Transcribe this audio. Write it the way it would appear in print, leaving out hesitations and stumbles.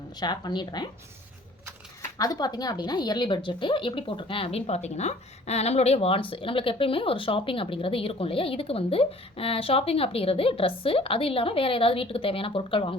Share பண்ணிடுறேன். அது பார்த்தீங்க அப்படின்னா இயர்லி பட்ஜெட்டு எப்படி போட்டிருக்கேன் அப்படின்னு பார்த்தீங்கன்னா, நம்மளுடைய வான்ஸ், நம்மளுக்கு எப்பயுமே ஒரு ஷாப்பிங் அப்படிங்கிறது இருக்கும் இல்லையா? இதுக்கு வந்து ஷாப்பிங் அப்படிங்கிறது ட்ரெஸ்ஸு, அது இல்லாமல் வேறு ஏதாவது வீட்டுக்கு தேவையான பொருட்கள் வாங்க.